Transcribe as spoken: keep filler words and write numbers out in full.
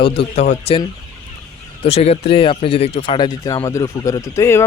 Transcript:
উদ্যোক্তা হচ্ছেন, তো সেক্ষেত্রে আপনি যদি একটু ফাটাই দিতেন আমাদের উপকার হতো। তো এভাবে।